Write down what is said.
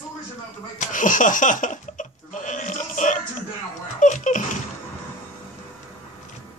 Foolish enough to make that. Because my enemies don't fare too damn well.